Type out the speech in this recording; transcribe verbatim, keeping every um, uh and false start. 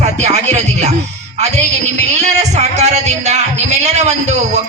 ಸಾಧ್ಯ ಆಗಿರೋದಿಲ್ಲ. ಆದ್ರೆ ಈಗ ನಿಮ್ಮೆಲ್ಲರ ಸಹಕಾರದಿಂದ, ನಿಮ್ಮೆಲ್ಲರ ಒಂದು.